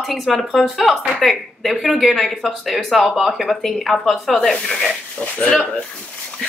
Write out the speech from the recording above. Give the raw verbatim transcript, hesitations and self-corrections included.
Ting som jeg hadde prøvd før, så tenkte jeg, det er jo ikke noe gøy når jeg er først i U S A og bare kjøper ting jeg har prøvd før, det er jo ikke noe gøy. Så da-